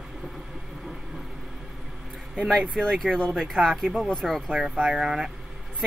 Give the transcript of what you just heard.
They might feel like you're a little bit cocky, but we'll throw a clarifier on it.